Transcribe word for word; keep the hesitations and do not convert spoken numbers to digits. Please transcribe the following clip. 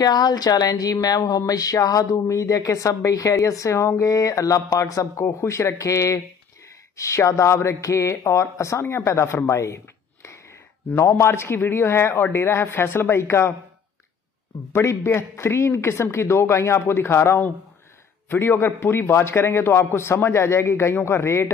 क्या हाल चाल है जी? मैं मोहम्मद शाहिद, उम्मीद है कि सब भाई खैरियत से होंगे। अल्लाह पाक सबको खुश रखे, शादाब रखे और आसानियाँ पैदा फरमाए। नौ मार्च की वीडियो है और डेरा है फैसल भाई का। बड़ी बेहतरीन किस्म की दो गायें आपको दिखा रहा हूँ। वीडियो अगर पूरी वॉच करेंगे तो आपको समझ आ जाएगी गायों का रेट।